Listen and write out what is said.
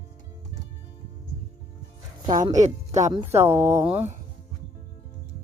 31 32